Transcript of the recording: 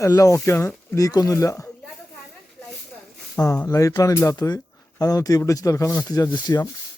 എല്ലാം ഓക്കെയാണ്, ലീക്കൊന്നുമില്ല. ആ ലൈറ്ററാണ് ഇല്ലാത്തത്. അത് നമ്മൾ തീപിടിച്ച് തൽക്കാലം കത്തിച്ച് അഡ്ജസ്റ്റ് ചെയ്യാം.